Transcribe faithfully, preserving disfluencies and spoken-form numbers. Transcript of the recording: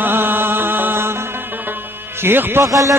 شیخ په غلط.